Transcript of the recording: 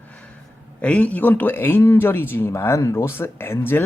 이건 또 angel이지만 로스.